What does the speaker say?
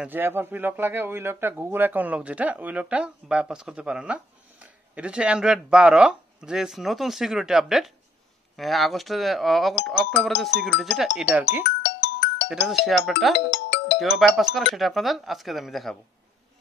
যে FRP lock লাগে ওই লকটা, Google account lock যেটা, ওই লকটা বাইপাস করতে পারেন না। এটা হচ্ছে অ্যান্ড্রয়েড 12 যে নতুন সিকিউরিটি আপডেট, আগস্টে অক্টোবরের যে সিকিউরিটি যেটা, এটা আর কি, এটা হচ্ছে সে আপডেটটা কীভাবে বাইপাস করে সেটা আপনাদের আজকে আমি দেখাবো।